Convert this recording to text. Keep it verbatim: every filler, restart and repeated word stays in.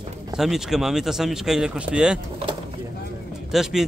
Samiczkę mamy. Ta samiczka ile kosztuje? Też pięćset.